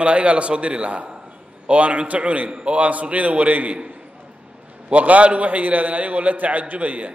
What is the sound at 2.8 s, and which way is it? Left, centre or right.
A man's voice, right.